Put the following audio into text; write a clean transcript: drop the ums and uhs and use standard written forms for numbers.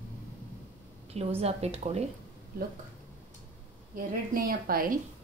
Close up ಇಟ್ಕೊಳ್ಳಿ. Look, ಎರಡನೆಯ ಪೈಲ್.